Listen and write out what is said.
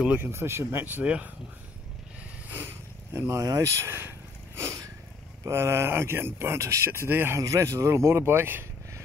Looking fishing nets there in my eyes. But I'm getting burnt to shit today. I've rented a little motorbike.